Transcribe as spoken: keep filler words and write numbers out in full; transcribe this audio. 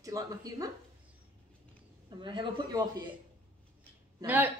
Do you like my humour? Have I put you off yet? No. No.